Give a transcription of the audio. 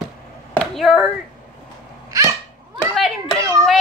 You let him get away.